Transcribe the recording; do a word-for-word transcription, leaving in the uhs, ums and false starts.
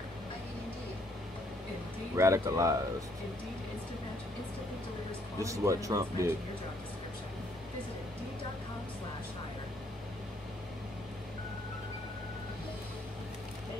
I mean Indeed. Indeed. Radicalized. Indeed Instant Match instantly delivers This is what Trump did. Your job description. Visit Indeed dot com slash hire.